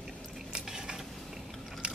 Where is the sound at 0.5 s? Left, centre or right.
Centre.